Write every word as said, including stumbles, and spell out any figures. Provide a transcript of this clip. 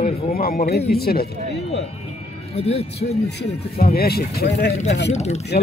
ما عمرني ديت سلعتك. ايوا هذه تسألني سلعتك. صافي يا شد. شد.